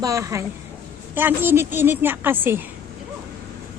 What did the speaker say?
Bahay. Kaya ang init-init nga kasi.